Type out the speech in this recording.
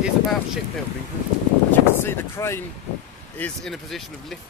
Is about shipbuilding. As you can see, the crane is in a position of lifting.